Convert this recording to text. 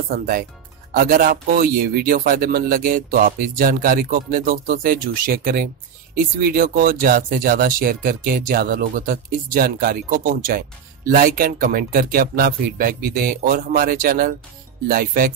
पसंद आए। अगर आपको ये वीडियो फायदेमंद लगे तो आप इस जानकारी को अपने दोस्तों से जरूर शेयर करें। इस वीडियो को ज़्यादा से ज़्यादा शेयर करके ज़्यादा लोगों तक इस जानकारी को पहुंचाएं। Like and comment करके अपना फीडबैक भी दें और हमारे channel life hacks.